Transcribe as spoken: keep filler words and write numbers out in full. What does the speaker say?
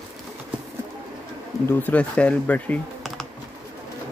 दूसरा cell battery.